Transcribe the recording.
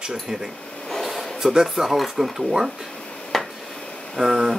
Heating. So that's how it's going to work.